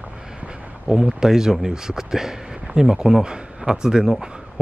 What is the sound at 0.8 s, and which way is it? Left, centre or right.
Speech, centre.